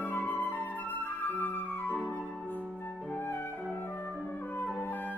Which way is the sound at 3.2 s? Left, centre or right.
Left.